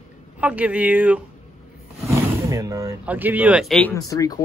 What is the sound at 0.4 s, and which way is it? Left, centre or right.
Speech, centre.